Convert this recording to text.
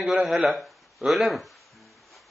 Göre helal. Öyle mi?